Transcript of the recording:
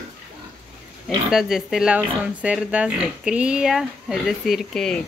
Estas de este lado son cerdas de cría, es decir que